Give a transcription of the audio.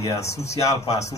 Social pa.